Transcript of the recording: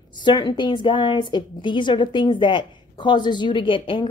Certain things, guys, if these are the things that causes you to get angry,